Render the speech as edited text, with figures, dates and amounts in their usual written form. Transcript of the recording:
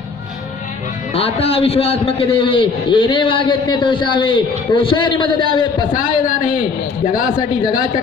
आता विश्वात्मक देवे येणे वागेतने तोषावे, तोषो निमज द्यावे पसाय दाने. जगासाठी जगाच्या.